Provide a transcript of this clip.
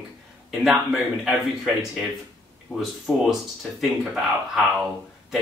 In that moment, every creative was forced to think about how they